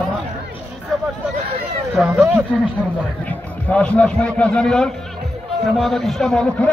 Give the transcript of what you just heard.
Şu anda kilitlemiş durumda rakip. Karşılaşmayı kazanıyor. Semanur İslamoğlu.